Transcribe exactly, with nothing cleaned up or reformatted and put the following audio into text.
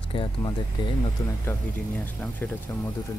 আজকে তোমাদেরকে নতুন একটা ভিডিও নিয়ে আসলাম, সেটা হচ্ছে মধুটুলি।